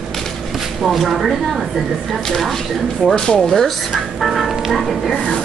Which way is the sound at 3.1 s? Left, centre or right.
Centre.